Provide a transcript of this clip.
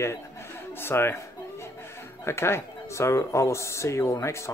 Get. So, okay, so I will see you all next time.